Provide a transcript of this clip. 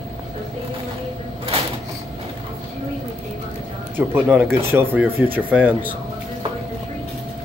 So saving money is important. At Chewy, we save on the dog. You're putting on a good show for your future fans. All of this worth the treat.